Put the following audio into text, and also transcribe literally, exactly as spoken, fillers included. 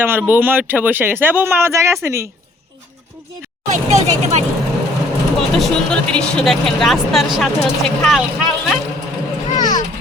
আমার বৌমা উঠে বসে গেছে। এ বৌমা, আমার জায়গা আছে নি? যেতে পারি। কত সুন্দর দৃশ্য দেখেন, রাস্তার সাথে হচ্ছে খাল, খাল না?